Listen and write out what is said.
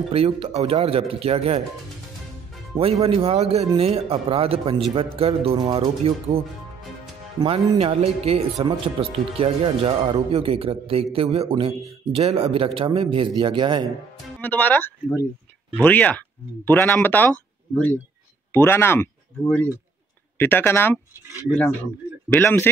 प्रयुक्त औजार जब्त किया गया है। वहीं वन विभाग ने अपराध पंजीबद्ध कर दोनों आरोपियों को माननीय न्यायालय के समक्ष प्रस्तुत किया गया, जहां आरोपियों के कृत्य देखते हुए उन्हें जेल अभिरक्षा में भेज दिया गया है। तुम्हारा भुरिया। भुरिया। पूरा नाम बताओ। भुरिया। पूरा नाम? भुरिया। पिता का नाम? बिलम सिंह। बिलम सिंह।